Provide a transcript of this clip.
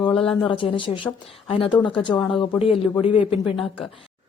ഹോളെല്ലാം നിറച്ചതിന് ശേഷം അതിനകത്ത് ഉണക്ക ചാണകപ്പൊടി, എല്ലുപൊടി, വേപ്പിൻ പിണ്ണാക്ക്.